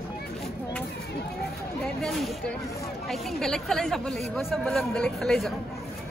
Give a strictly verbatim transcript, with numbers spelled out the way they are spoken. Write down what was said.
Dead end গোটেই। I think বেলেগ ফালে যাব লাগিব। চব বলক, বেলেগ ফালে যাওঁ।